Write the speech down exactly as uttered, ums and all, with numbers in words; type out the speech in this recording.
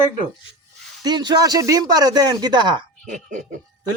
একটু তিনশো আশি ডিম পারে দেখেন কি তাহা।